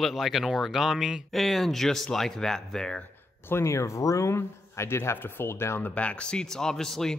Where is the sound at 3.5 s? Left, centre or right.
Left.